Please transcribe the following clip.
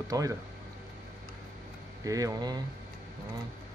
Botão aí, P1, 1.